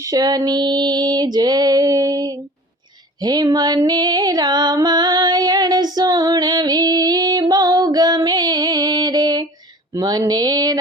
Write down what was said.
શની જય. હે મને રામાયણ સુણવી બહુ ગમે રે, મને.